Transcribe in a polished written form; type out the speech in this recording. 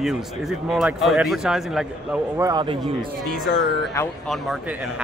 Used? Is it more like for advertising? Like, where are they used? These are out on market and